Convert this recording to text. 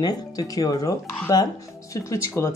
Döküyorum. Ben sütlü çikolata.